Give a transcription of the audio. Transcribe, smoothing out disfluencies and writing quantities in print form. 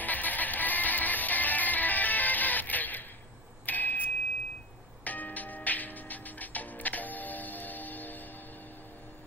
(no speech)